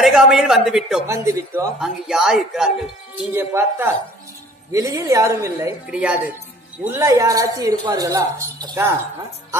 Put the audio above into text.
அருகாமையில் வந்துவிட்டோம். அங்கு யார் இருக்கிறார்கள்? இங்கே பார்த்தா வெளியில் யாரும் இல்லை. கிடையாது. உள்ள யாராச்சும் இருப்பார்களா? அக்கா.